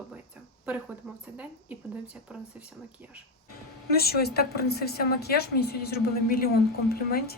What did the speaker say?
Подобається. Переходимо в цей день і подивимося, як проносився макіяж. Ну що, ось так проносився макіяж. Мені сьогодні зробили мільйон компліментів.